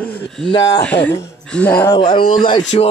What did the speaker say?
No, no, I will let you.